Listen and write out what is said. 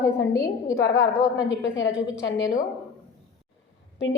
చేసండి, మీకు త్వరగా అర్థమవుతుందని చెప్పేసి ఇలా చూపించాను నేను. పిండి.